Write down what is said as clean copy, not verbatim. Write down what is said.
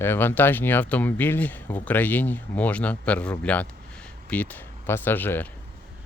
Вантажні автомобілі в Україні можна переробляти під пасажир.